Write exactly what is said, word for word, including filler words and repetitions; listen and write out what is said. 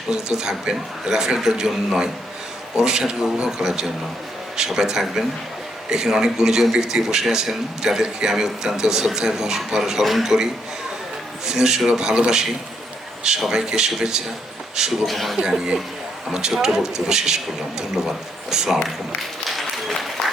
পর্যন্ত থাকবেন, র্যাফেলটার জন্য নয়, অনুষ্ঠানকে উপভোগ করার জন্য সবাই থাকবেন। এখানে অনেক গুণীজন ব্যক্তি বসে আছেন, যাদেরকে আমি অত্যন্ত শ্রদ্ধায় ভরে স্মরণ করি, স্নেহশীল ভালোবাসি। সবাইকে শুভেচ্ছা, শুভকামনা জানিয়ে আমার ছোট্ট বক্তব্য শেষ করলাম। ধন্যবাদ। আসসালামু আলাইকুম।